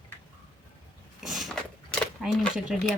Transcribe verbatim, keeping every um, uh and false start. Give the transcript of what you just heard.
ಐದು ನಿಮಿಷಕ್ಕೆ ರೆಡಿ.